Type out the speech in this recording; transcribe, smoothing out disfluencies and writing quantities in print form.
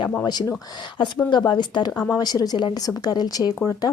అమావాస్యను అశుభంగా భావిస్తారు. అమావాస్య రోజు ఎలాంటి శుభకార్యాలు చేయకూడట.